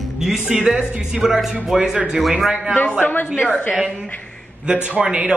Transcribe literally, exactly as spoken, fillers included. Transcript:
Do you see this? Do you see what our two boys are doing right now? like, There's so much we mischief. Are in the tornado.